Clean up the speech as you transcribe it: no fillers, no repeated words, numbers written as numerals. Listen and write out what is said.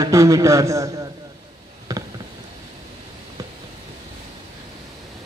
30 meters.